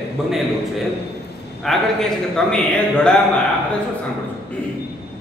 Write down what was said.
બનેલું છે. આગળ કહે છે કે તમે ગળામાં, હવે શું સાંભળજો.